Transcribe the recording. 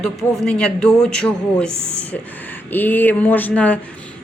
Доповнення до чогось. І можна.